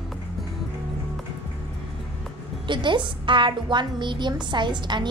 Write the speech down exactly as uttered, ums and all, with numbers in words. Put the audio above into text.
To this, add one medium-sized onion.